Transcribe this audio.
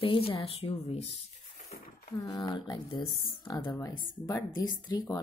Page as you wish, like this otherwise. But these three columns.